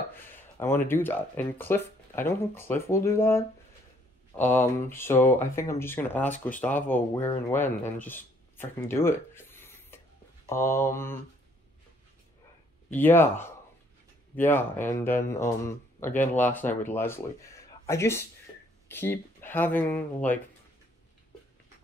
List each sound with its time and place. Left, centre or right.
0.1 s speech: centre
4.6 s speech: centre
12.9 s speech: centre